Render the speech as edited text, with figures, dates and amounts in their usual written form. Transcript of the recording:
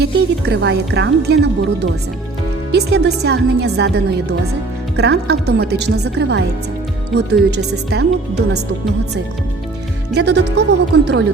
Який відкриває кран для набору дози. Після досягнення заданої дози кран автоматично закривається, готуючи систему до наступного циклу. Для додаткового контролю.